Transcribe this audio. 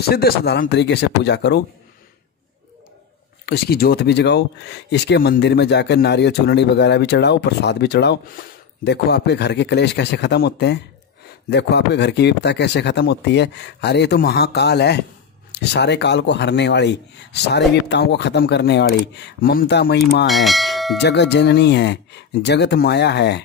सीधे साधारण तरीके से पूजा करो, इसकी जोत भी जगाओ, इसके मंदिर में जाकर नारियल चुनरी वगैरह भी चढ़ाओ, प्रसाद भी चढ़ाओ। देखो आपके घर के क्लेश कैसे ख़त्म होते हैं, देखो आपके घर की विपता कैसे ख़त्म होती है। अरे ये तो महाकाल है, सारे काल को हरने वाली, सारे विपताओं को ख़त्म करने वाली ममतामयी माँ है, जगत जननी है, जगत माया है।